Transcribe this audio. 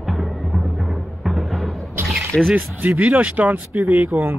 Es ist die Widerstandsbewegung.